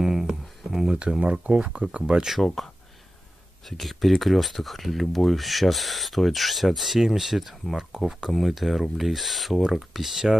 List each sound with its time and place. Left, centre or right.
0.0 s a sound: centre
1.2 s speech: right
2.4 s speech: centre
9.6 s speech: centre